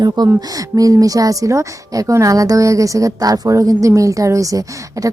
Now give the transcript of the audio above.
এরকম মিলমিশা আছিল, এখন আলাদা হয়ে গেছে, তারপরেও কিন্তু মিলটা রয়েছে। এটা।